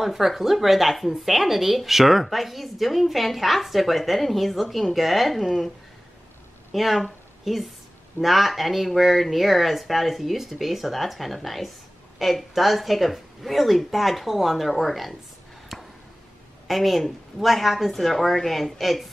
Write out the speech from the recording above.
And for a colubrid, that's insanity. Sure. But he's doing fantastic with it, and he's looking good, and, you know, he's not anywhere near as fat as he used to be, so that's kind of nice. It does take a really bad toll on their organs. I mean, what happens to their organs?